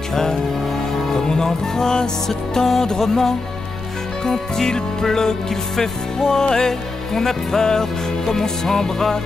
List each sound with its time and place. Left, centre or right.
0.1 s music: centre